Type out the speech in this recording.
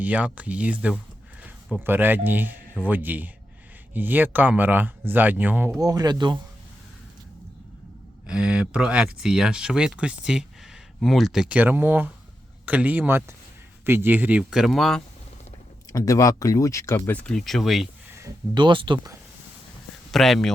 Як їздив попередній водій. Є камера заднього огляду, проекція швидкості, мультикермо, клімат, підігрів керма, два ключка, безключовий доступ, преміум.